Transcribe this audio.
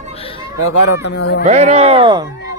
Pero claro, también. Bueno.